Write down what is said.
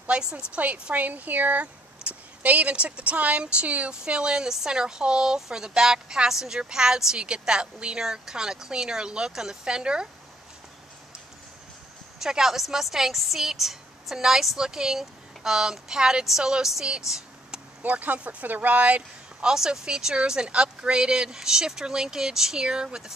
License plate frame here. They even took the time to fill in the center hole for the back passenger pad so you get that leaner, kind of cleaner look on the fender. Check out this Mustang seat. It's a nice looking padded solo seat. More comfort for the ride. Also features an upgraded shifter linkage here with the